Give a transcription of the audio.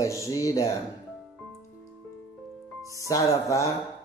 Gira, Saravá.